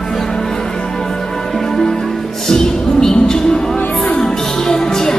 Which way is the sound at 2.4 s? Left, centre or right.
Centre.